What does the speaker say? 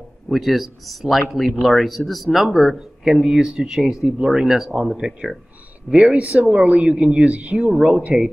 which is slightly blurry. So this number can be used to change the blurriness on the picture. Very similarly, you can use hue rotate.